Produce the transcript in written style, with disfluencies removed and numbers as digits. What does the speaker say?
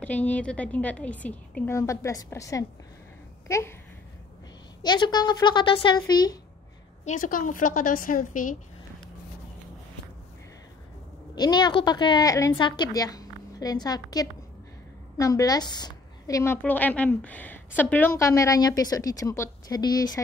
Baterainya itu tadi nggak tak isi, tinggal 14%. Oke. Yang suka ngevlog atau selfie? Yang suka ngevlog atau selfie? Ini aku pakai lensa kit ya. Lensa kit 16-50 mm. Sebelum kameranya besok dijemput. Jadi saya